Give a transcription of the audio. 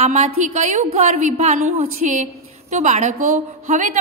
આમાંથી કયું ઘર વિભાનું છે? તો બાળકો, હવે